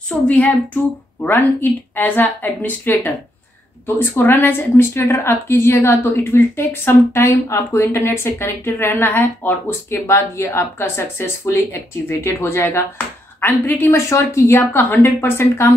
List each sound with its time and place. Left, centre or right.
0.3 s a woman's voice: centre; by 15.7 s left